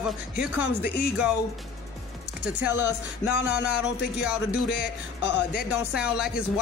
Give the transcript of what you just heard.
Here comes the ego to tell us, no, no, no, I don't think you ought to do that. That don't sound like it's